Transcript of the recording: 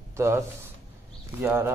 10, 11।